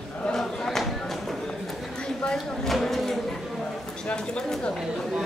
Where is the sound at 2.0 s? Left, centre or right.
Centre.